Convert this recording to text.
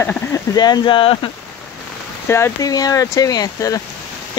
जैन साहब शरारती भी हैं और अच्छे भी हैं। चलो।